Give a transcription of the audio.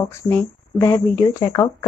Box में वह video checkout.